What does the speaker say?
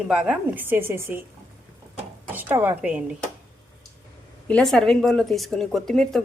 బాగా మిక్స్ చేసేసి స్టవ్ ఆపేయండి. ఇలా సర్వింగ్ బౌల్లో తీసుకుని కొత్తిమీరతో.